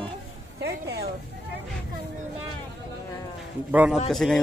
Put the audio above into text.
Turtle. Brown out kasi ngayon.